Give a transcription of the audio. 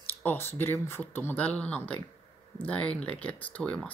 Asgrym fotomodell eller någonting. Det här inlägget tog ju.